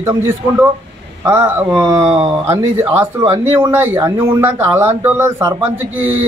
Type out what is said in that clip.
జీతం తీసుకుంటూ అన్ని ఆస్తులు అన్నీ ఉన్నాయి. అన్నీ ఉన్నాక అలాంటి వాళ్ళ సర్పంచ్కి.